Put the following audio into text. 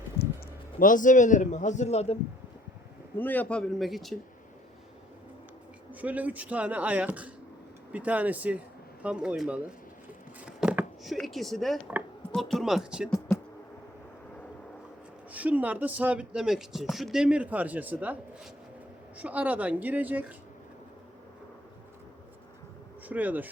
Malzemelerimi hazırladım. Bunu yapabilmek için şöyle 3 tane ayak, bir tanesi tam oymalı. Şu ikisi de oturmak için. Şunlar da sabitlemek için. Şu demir parçası da şu aradan girecek. Şuraya da.